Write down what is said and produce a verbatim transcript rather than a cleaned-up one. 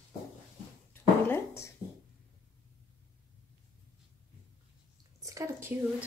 Toilet. It's kind of cute.